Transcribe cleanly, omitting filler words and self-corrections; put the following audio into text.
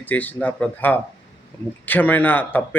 చేసిన ముఖ్యమైన తప్పు.